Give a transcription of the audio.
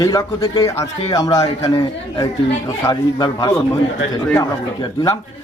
এই লক্ষ্য থেকে আজকে আমরা এখানে একটি শারীরিকভাবে ভারসাম্যহীন একটি ছেলেকে আমরা হুইল চেয়ার দিলাম।